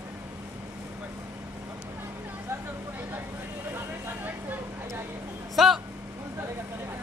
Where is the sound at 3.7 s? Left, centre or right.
Right.